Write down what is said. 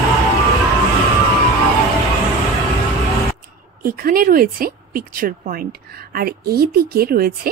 এখানে রয়েছে picture point, আর এই দিকে রয়েছে।